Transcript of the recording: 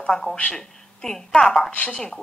办公室，并大把吃进股。